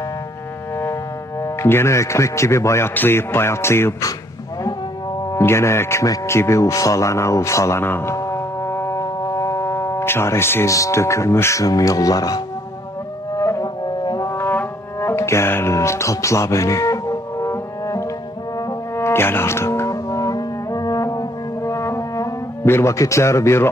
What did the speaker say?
Gene ekmek gibi bayatlayıp bayatlayıp, gene ekmek gibi ufalana ufalana, çaresiz dökülmüşüm yollara. Gel topla beni, gel artık. Bir vakitler bir